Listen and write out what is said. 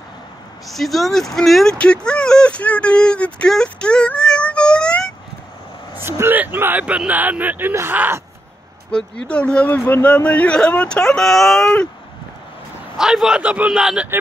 She's on this banana kick for the last few days. It's kind of scaring me, everybody. Split my banana in half. But you don't have a banana, you have a tunnel. I want a banana.